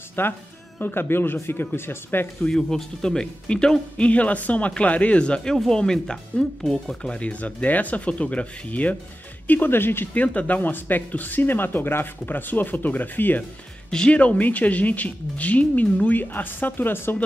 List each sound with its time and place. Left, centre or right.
0.2 s speech: left
2.5 s speech: centre
4.0 s speech: left
9.5 s speech: left
10.1 s speech: left
13.8 s speech: centre
14.1 s speech: left